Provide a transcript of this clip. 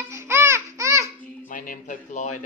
My name Ploy Ploy.